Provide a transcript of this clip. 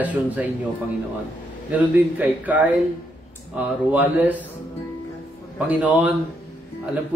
Sa inyo, Panginoon. Meron din kay Kyle Ruales. Panginoon, alam po